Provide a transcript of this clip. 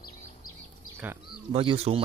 ก็บ่อยู่สูง